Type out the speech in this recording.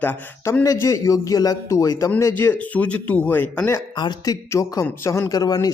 તમને જે યોગ્ય લાગતું હોય, તમને જે સૂઝતું હોય અને આર્થિક જોખમ સહન કરવાની.